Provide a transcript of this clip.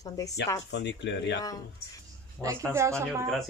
Van deze stad. Ja, van die kleur, ja. Dankjewel, Sama.